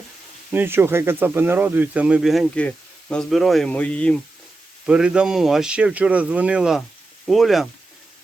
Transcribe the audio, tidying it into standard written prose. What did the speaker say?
Ну нічого, хай кацапи не радуються, ми бігеньки назбираємо і їм передамо. А ще вчора дзвонила Оля.